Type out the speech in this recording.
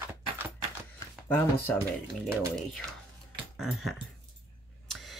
Vamos a ver, mi Leo bello. Ajá.